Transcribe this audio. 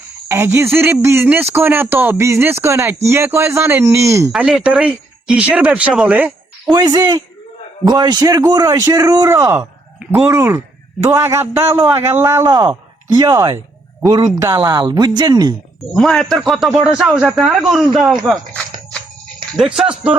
এগেছে business কয় না তো, বিজনেস কয় না, কিয়া কয় জানেননি? তাহলে এটারে কিসের ব্যবসা বলে? ওই যে গয়সের গু রয়সের রু র গরুর দোয়া গাদ্দা লোয়া গাল্লা ল কি হয় গরুর দালাল, বুঝছেন নি? মা, এত কত বড় সাহস, এত আর গরুর দালাল কয়। দেখছস তোর?